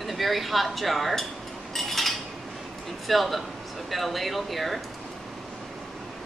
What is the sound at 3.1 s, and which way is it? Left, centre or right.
A woman's voice, centre.